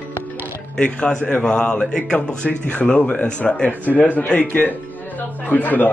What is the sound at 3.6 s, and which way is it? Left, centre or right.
Speech, left.